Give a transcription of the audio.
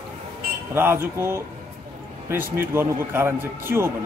र आजको press meet गर्नुको कारण चाहिँ के हो भने।